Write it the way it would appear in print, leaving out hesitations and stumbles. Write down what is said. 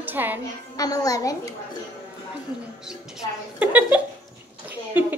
10. I'm 11.